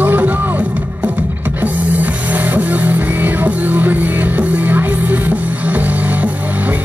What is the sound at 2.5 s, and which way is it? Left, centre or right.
Music, right.